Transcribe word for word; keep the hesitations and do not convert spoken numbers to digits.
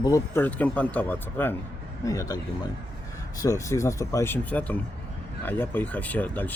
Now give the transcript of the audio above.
Було б перед ким понтуватися, правильно? Ну, я так думаю. Все, всіх з наступаючим святом, а я поїхав ще далі.